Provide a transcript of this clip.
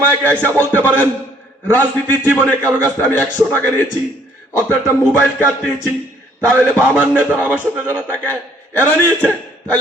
এসে বলতে পারেন রাজনীতির জীবনে কারো কাছ থেকে আমি 100 টাকা নিয়েছি, অর্থাৎ একটা মোবাইল কার্ড নিয়েছি, তাহলে বা আমার নেতারা আমার সাথে যারা থাকে এরা নিয়েছে। তাহলে।